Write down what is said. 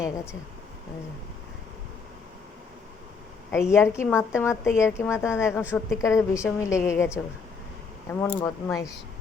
গেছে। আর ইয়ার্কি মারতে মারতে, ইয়ার্কি মারতে মারতে এখন সত্যিকারের বিষমই লেগে গেছে ওর, এমন বদমাইশ।